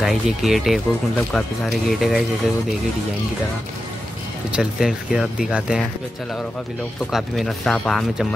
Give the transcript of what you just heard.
Guys ये gate है, मतलब काफ़ी सारे गेट है गाइस, ऐसे वो देखिए डिजाइन की तरह। तो चलते हैं इसकी तरफ दिखाते हैं। अच्छा लग रहा होगा व्लॉग तो काफ़ी मेहनत से आप में चम्मच।